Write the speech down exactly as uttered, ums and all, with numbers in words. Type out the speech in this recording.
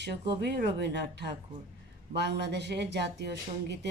বিশ্বকবি রবীন্দ্রনাথ ঠাকুর। বাংলাদেশের জাতীয় সঙ্গীতের।